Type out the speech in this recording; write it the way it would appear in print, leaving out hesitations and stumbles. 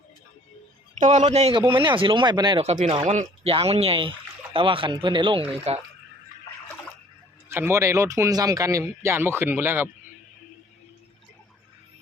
แต่ว่ารถใหญ่ก็บ่แม่นแนวสิล้มไวปานใดดอกครับพี่น้อง มันยางมันใหญ่ แต่ว่าคันเพิ่นได้ลงนี่ก็ คันบ่ได้รถหุ่นส่ำกันนี่ ย้านบ่ขึ้นพู้นแหล้วครับ